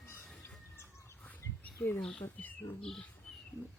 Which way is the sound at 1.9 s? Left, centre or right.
Centre.